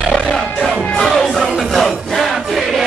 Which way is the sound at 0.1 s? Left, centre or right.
Centre.